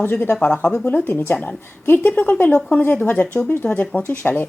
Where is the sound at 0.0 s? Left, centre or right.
Left.